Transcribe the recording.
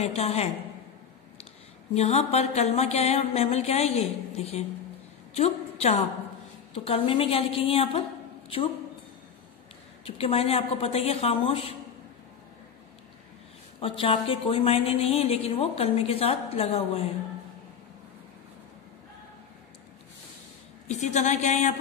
बैठा है। यहाँ पर कलमा क्या है और महमल क्या है, ये देखिए चुपचाप। तो कलमे में क्या लिखेंगे यहाँ पर? चुप। चुप के मायने आपको पता ही है, खामोश। और चाप के कोई मायने नहीं, लेकिन वो कलमे के साथ लगा हुआ है। इसी तरह क्या है यहाँ?